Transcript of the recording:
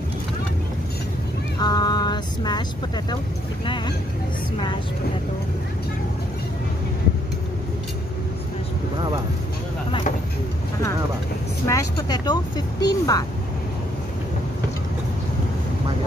Smash potato कितना है? Smash potato 15 บาท เท่าไหร่ 15 บาท Smash potato 15 บาท มา